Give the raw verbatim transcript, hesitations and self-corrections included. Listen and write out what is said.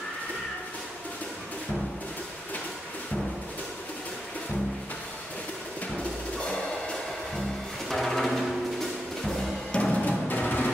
(no speech)